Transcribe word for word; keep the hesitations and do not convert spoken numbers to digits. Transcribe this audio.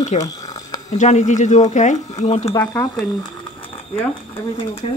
Thank you. And Johnny, did you do okay? You want to back up and yeah, everything okay?